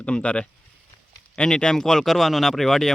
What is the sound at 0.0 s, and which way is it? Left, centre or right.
Speech, left.